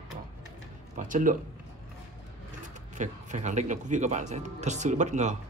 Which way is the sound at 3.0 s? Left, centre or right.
Right.